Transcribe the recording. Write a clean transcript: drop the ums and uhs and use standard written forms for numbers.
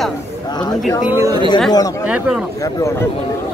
ഒന്നും കിട്ടിയില്ല. ഹാപ്പി ഓണം.